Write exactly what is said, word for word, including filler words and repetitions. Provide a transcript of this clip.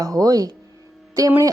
હોય તેમણે.